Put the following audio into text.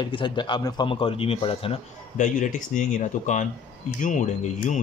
के साथ आपने फार्माकोलॉजी में पढ़ा था ना, डायूरेटिक्स देंगे ना तो कान यूँ उड़ेंगे, यूँ।